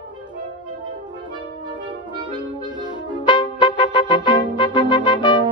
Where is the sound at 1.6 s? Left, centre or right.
Centre.